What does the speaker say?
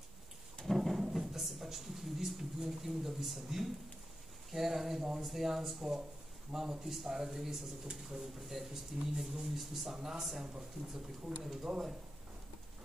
Da se pač tudi ljudi spodbujam k temu, da bi sadili, ker, a ne, danes dejansko imamo te stara drevesa, zato ker v preteklosti ni nekdo mislil sam nase, ampak tudi za prihodnje rodove.